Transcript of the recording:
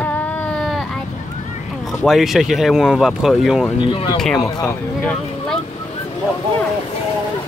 I don't. Why you shake your head when I put you on the camera? Huh? I don't like.